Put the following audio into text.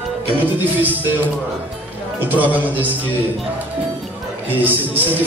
Que é muito difícil ter um programa desse que se